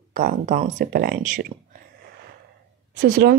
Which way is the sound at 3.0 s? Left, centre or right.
Right.